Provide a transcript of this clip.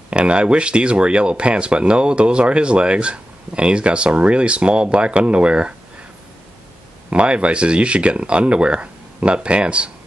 And I wish these were yellow pants, but no, those are his legs. And he's got some really small black underwear. My advice is you should get underwear, not pants.